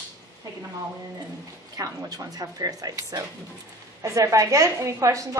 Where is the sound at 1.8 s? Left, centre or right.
Right.